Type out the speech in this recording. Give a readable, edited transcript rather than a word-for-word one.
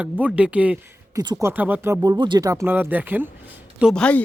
ডেকে কিছু কথাবার্তা বলবো, যেটা আপনারা দেখেন। তো ভাই,